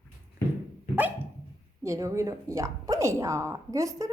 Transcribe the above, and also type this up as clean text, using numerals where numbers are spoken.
Ay! Geliyor geliyor. Ya bu ne ya? Göster.